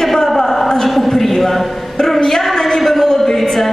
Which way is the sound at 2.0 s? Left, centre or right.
Left.